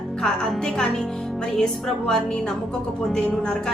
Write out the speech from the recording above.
అంతేకాని మరి యేసుప్రభు వారిని నమ్ముకోకపోతే నువ్వు నరకానికి.